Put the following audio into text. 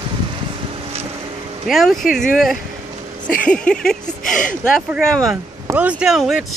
Now we can do it. Laugh for Grandma. Roll us down, witch.